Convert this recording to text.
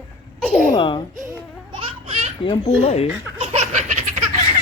Pula. Yan pula eh.